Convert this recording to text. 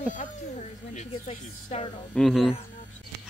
Up to her is when she gets like startled. Mm-hmm.